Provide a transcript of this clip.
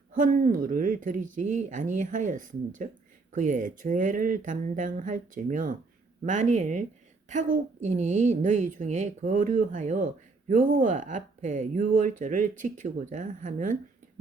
헌물을 드리지 아니하였은즉 그의 죄를 담당할지며 만일 타국인이 너희 중에 거류하여 여호와 앞에 유월절을 지키고자 하면.